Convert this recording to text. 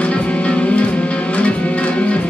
(no speech)